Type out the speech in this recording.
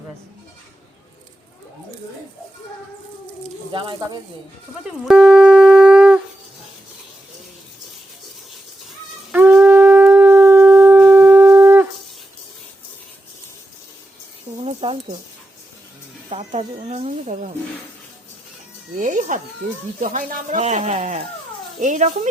ব্যাস। জামাই কবে যে? শুকনো চাল তো, তাড়াতাড়ি উনান হলে তবে হবে। এই হবে, কেউ দিতে হয় না আমরা। হ্যাঁ হ্যাঁ হ্যাঁ, এইরকমই।